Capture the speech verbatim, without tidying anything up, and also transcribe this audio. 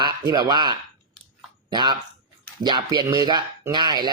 ที่แบบว่า นะครับ อยากเปลี่ยนมือก็ง่ายและ